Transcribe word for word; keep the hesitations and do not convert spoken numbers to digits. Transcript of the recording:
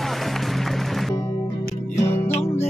You're